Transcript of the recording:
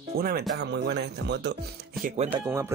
Una ventaja muy buena de esta moto es que cuenta con una